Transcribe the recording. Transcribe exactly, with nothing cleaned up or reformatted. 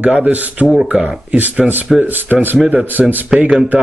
Goddess Turka is transmitted since pagan times.